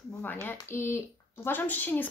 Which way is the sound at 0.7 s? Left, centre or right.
Left.